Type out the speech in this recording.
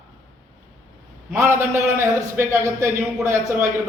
ಮಾನದಂಡಗಳನ್ನು ಎದುರಿಸಬೇಕಾಗತ್ತೆ. ನೀವು ಕೂಡ ಎಚ್ಚರವಾಗಿರಬೇಕು.